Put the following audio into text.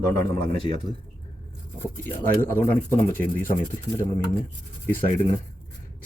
അതുകൊണ്ടാണ് നമ്മൾ അങ്ങനെ ചെയ്യാത്തത്. അപ്പോൾ അതായത് അതുകൊണ്ടാണ് ഇപ്പോൾ നമ്മൾ ചെയ്യുന്നത് ഈ സമയത്ത്. എന്നിട്ട് നമ്മൾ മീനിന് ഈ സൈഡ് ഇങ്ങനെ.